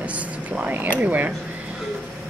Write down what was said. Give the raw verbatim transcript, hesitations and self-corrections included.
It's flying everywhere.